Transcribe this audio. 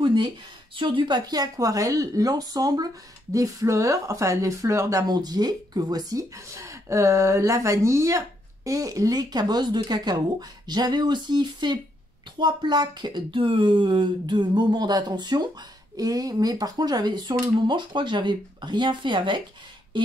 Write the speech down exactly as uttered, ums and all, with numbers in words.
Sur du papier aquarelle l'ensemble des fleurs, enfin les fleurs d'amandier que voici, euh, la vanille et les cabosses de cacao. J'avais aussi fait trois plaques de, de moments d'attention, et, mais par contre j'avais sur le moment je crois que j'avais rien fait avec. Et